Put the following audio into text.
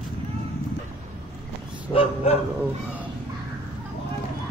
So.